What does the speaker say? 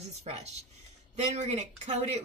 Is fresh. Then we're going to coat it.